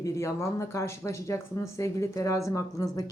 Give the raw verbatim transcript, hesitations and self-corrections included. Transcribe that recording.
Bir yalanla karşılaşacaksınız sevgili terazim, aklınızdaki.